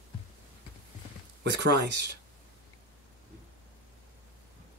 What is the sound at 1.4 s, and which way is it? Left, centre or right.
Speech, right.